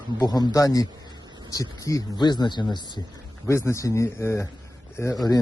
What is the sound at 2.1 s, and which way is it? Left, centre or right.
Speech, left.